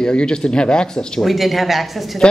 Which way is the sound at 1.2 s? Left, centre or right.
Centre.